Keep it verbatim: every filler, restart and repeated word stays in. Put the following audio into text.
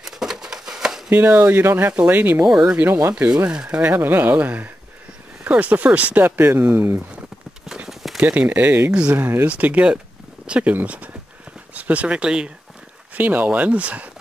You know, you don't have to lay any more if you don't want to. I have enough. Of course, the first step in getting eggs is to get chickens, specifically female ones.